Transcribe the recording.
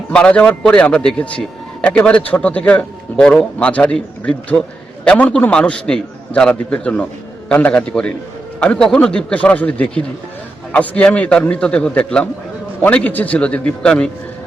মারা যাওয়ার পরে আমরা দেখেছি একেবারে ছোট থেকে বড়, মাঝারি, বৃদ্ধ, এমন কোনো মানুষ নেই যারা দীপের জন্য কান্নাকাটি করেনি। আমি কখনো দীপকে সরাসরি দেখিনি, আজকে আমি তার মৃতদেহ দেখলাম। অনেক ইচ্ছে ছিল যে দীপকে আমি